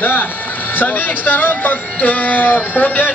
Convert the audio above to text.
Да, с обеих сторон по 5.